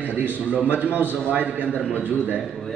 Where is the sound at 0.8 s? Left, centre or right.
Right.